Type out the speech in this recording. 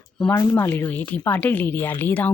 မမတို့ညီမလေးတို့ရေဒီပါတိတ်လေးတွေက4000။